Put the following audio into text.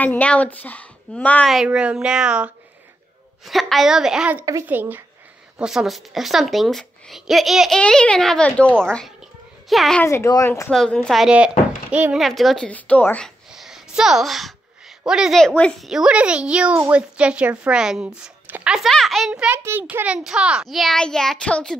And now it's my room now. I love it. It has everything. Well, some things. It even has a door. Yeah, it has a door and clothes inside it. You even have to go to the store. So, what is it you with just your friends? I thought infected couldn't talk. Yeah, tell to